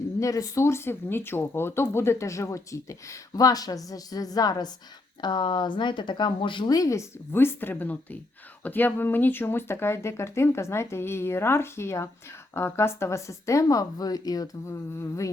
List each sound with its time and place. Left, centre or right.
0.2 s speech: left
5.2 s speech: left
6.7 s speech: left
7.3 s speech: left
14.7 s speech: left